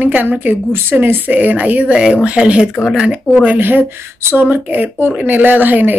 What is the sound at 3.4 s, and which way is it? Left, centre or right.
Speech, right.